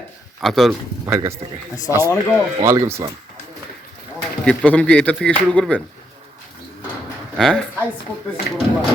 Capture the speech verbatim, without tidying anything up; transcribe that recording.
আতর ভাইয়ের কাছ থেকে। আসসালামু আলাইকুম। ওয়ালাইকুম আসসালাম। কি প্রথম কি এটা থেকে শুরু করবেন? হ্যাঁ। সাইজ করতেছি গরুগুলা।